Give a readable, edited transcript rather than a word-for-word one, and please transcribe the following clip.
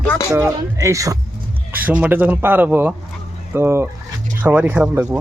তো এই সময়টা যখন পার হবো তো সবারই খারাপ লাগবো।